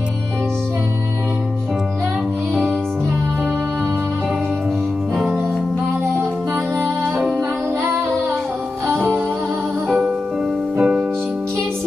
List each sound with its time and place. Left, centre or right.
8.9 s music: right
10.8 s music: centre